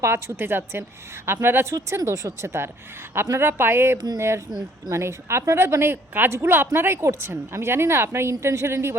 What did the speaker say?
পা ছুঁতে যাচ্ছেন, আপনারা ছুঁচ্ছেন, দোষ হচ্ছে তার। আপনারা পায়ে মানে আপনারা মানে কাজগুলো আপনারাই করছেন। আমি জানি না আপনার ইন্টেনশনালি।